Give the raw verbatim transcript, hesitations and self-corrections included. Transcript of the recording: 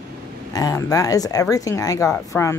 And that is everything I got from